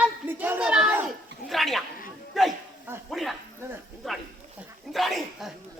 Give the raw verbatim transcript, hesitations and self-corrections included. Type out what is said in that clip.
நீ கேளுடா. இந்திராணியா? டேய், புடிடா. இந்திராணி, இந்திராணி.